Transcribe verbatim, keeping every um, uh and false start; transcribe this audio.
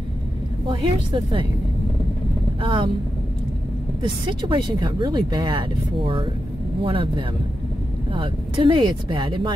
Well, here's the thing. Um, the situation got really bad for one of them. Uh, to me, it's bad. It might